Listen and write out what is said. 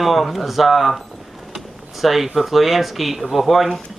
За цей вифлеємський вогонь.